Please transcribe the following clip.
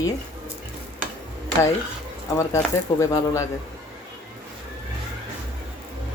খাই, আমার কাছে খুবই ভালো লাগে।